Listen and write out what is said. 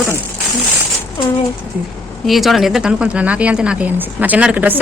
ఈ చూడండి, ఇద్దరు తనుకుంటున్నారు, నాకే అంతే నాకే అనేసి. మా చిన్నాడికి డ్రెస్.